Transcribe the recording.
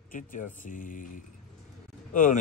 这只是。